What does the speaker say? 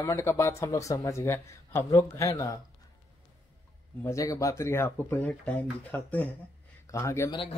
Diamond का बात हम लोग समझ गए। हम लोग है ना, मजे की बात रही है, आपको पहले टाइम दिखाते हैं। कहाँ गया मेरा।